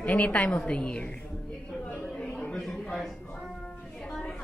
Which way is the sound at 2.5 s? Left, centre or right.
Centre.